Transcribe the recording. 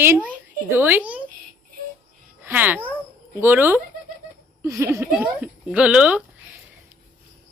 3 2, হ্যাঁ, গরু, গলু।